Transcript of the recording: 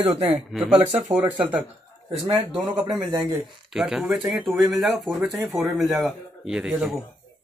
होते हैं XXXL 4XL तक, इसमें दोनों कपड़े मिल जाएंगे। ठीक है। 2 वे चाहिए 2 वे मिल जाएगा, 4 वे चाहिए 4 वे मिल जाएगा। ये देखो।